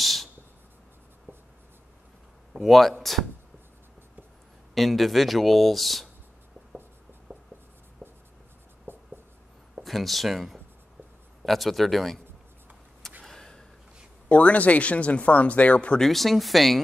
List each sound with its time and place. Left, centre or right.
0.0 s a sound: centre
1.3 s writing: right
2.6 s speech: centre
4.7 s speech: centre
7.3 s writing: right
8.9 s writing: right
9.8 s speech: centre
13.3 s a sound: centre
14.3 s speech: left
16.0 s speech: centre